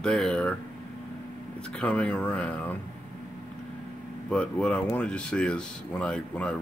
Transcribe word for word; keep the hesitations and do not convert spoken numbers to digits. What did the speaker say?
There, it's coming around. But what I wanted you to see is when I when I